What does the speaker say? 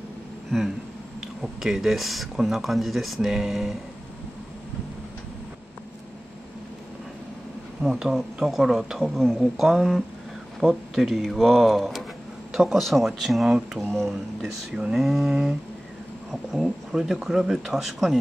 うん、OK です。こんな感じですね。まあ、だから多分互換バッテリーは高さが違うと思うんですよね。これで比べると確かに。